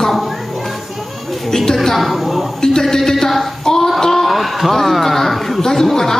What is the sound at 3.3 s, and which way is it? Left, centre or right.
Speech, centre.